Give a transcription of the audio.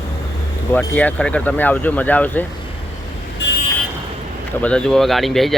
ગોઠિયા ખરેખર તમે આવજો, મજા આવશે. તો બધા જુઓ, હવે ગાડી બેસી જાય.